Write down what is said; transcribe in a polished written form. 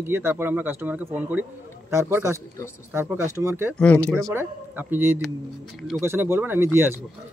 গিয়ে তারপর আমরা কাস্টমারকে ফোন করি, তারপর কাস্টমারকে ফোন করে পরে আপনি যে লোকেশনে বলবেন আমি দিয়ে আসবো।